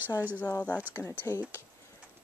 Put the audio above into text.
Size is all that's going to take.